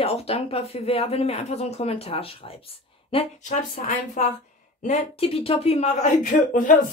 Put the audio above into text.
Auch dankbar für wäre, wenn du mir einfach so einen Kommentar schreibst. Ne? Schreibst du einfach, ne, tippitoppi Mareike oder so.